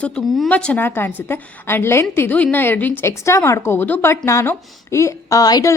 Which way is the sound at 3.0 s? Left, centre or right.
Left.